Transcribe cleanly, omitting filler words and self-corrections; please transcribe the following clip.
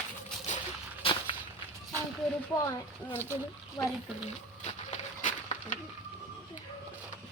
നമുക്കൊരു ഇങ്ങനത്തെ ഒരു വരയിട്ടുണ്ട്.